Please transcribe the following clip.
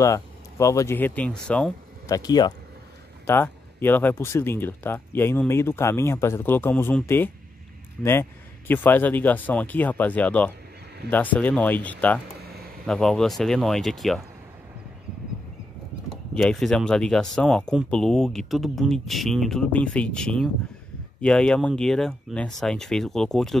Válvula de retenção, tá aqui, ó, tá? E ela vai pro cilindro, tá? E aí no meio do caminho, rapaziada, colocamos um T, né? Que faz a ligação aqui, rapaziada, ó, da solenoide, tá? Da válvula solenoide aqui, ó. E aí fizemos a ligação, ó, com plug, tudo bonitinho, tudo bem feitinho. E aí a mangueira, né, a gente fez, colocou outro